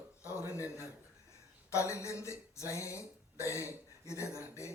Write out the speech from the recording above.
அவரு நின்னார். காலையிலேருந்து சை டை இதே தான். டே.